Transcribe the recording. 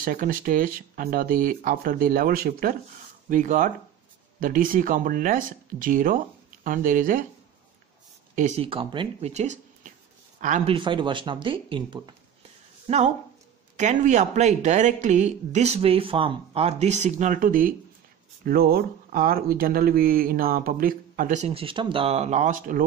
Second stage, and after the level shifter, we got the DC component as 0, and there is a AC component which is amplified version of the input. Now can we apply directly this waveform or this signal to the load, or we generally in a public addressing system the last load